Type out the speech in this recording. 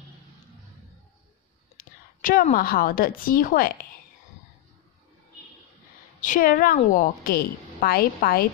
这么好的机会，却让我给白白。